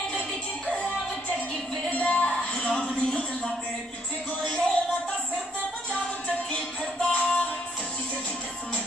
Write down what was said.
گڈی چ گلاب چکی پھردا۔ گلاب نہیں چلا تیرے پچھے گوریے، میں تاں سر تے پنجاب چکی پھردا۔ سچی سچی دس۔